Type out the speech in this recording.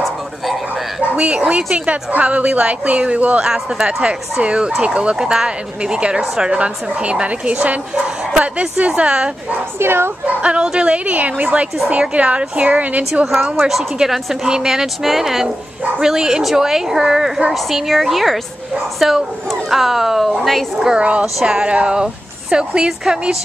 Motivating that. We think that's probably likely. We will ask the vet techs to take a look at that and maybe get her started on some pain medication. But this is an older lady, and we'd like to see her get out of here and into a home where she can get on some pain management and really enjoy her senior years. So, oh, nice girl, Shadow. So please come meet